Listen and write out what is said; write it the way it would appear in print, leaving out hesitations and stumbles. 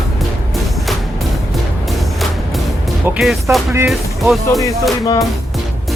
Okay, stop please. Oh, sorry, sorry, ma'am.